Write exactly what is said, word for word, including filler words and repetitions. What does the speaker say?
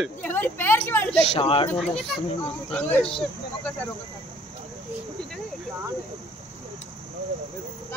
ఎవరి పేరుకి వాళ్ళు. షాడోలు వస్తున్నాయి మొత్తం. ఒకసారి ఒకసారి.